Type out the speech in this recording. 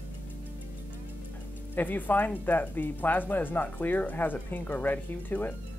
If you find that the plasma is not clear, has a pink or red hue to it,